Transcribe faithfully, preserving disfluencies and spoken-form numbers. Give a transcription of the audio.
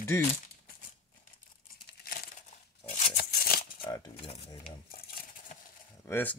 Do. Okay, I do them, they them. Let's